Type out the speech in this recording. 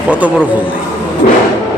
কত বড় ফুল।